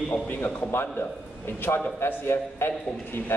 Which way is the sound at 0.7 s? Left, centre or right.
Left.